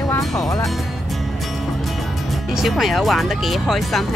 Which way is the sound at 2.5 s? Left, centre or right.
Centre.